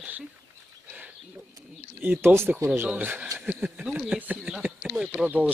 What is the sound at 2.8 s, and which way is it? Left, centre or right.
Speech, right.